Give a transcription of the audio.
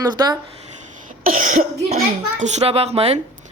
Da Gülmek var. Kusura bakmayın.